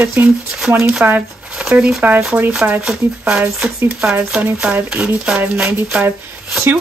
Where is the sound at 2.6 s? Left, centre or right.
Right.